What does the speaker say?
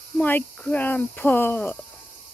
My grandpa.